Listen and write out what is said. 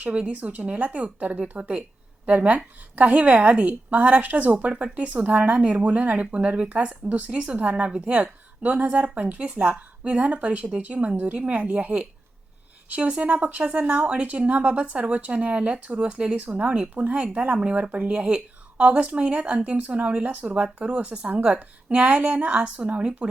लक्षवेधी सूचनेला ते उत्तर देत होते. दरम्यान, काही वेळाआधी महाराष्ट्र झोपडपट्टी सुधारणा निर्मूलन आणि पुनर्विकास दुसरी सुधारणा विधेयक 2025ला विधान परिषदेची मंजुरी मिळाली आहे. शिवसेना पक्षाचं नाव आणि चिन्हाबाबत सर्वोच्च न्यायालयात सुरू असलेली सुनावणी पुन्हा एकदा लांबणीवर पडली आहे. ऑगस्ट महिन्यात अंतिम सुनावणीला सुरुवात करू असं सांगत न्यायालयानं आज सुनावणी पुढे.